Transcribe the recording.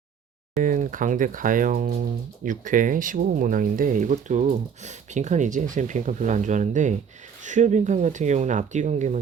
강대 가형 6회 15번 문항인데 이것도 빈칸이지? 선생님 빈칸 별로 안 좋아하는데 수열 빈칸 같은 경우는 앞뒤 관계만.